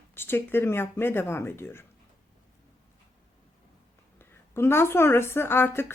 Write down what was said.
Çiçeklerimi yapmaya devam ediyorum. Bundan sonrası artık